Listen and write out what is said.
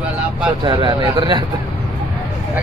Saudarane ternyata.